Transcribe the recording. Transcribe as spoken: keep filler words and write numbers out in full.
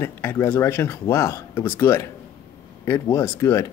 At Resurrection, wow, it was good. It was good.